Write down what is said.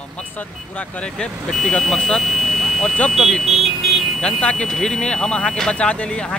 मकसद पूरा करैके, व्यक्तिगत मकसद। और जब कभी भी जनता के भीड़ में हम अहाँके बचा देली, अहाँ।